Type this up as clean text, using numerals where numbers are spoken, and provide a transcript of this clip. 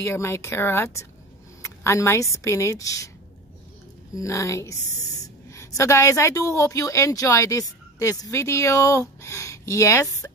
Here my carrot and my spinach. Nice. So guys, I do hope you enjoy this video. Yes.